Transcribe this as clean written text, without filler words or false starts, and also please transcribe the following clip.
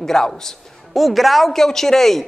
graus. O grau que eu tirei